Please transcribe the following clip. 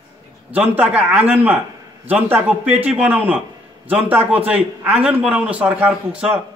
जनताका आँगनमा जनताको पेटी बनाउन, जनताको चाहिँ आँगन बनाउन सरकार पुग्छ।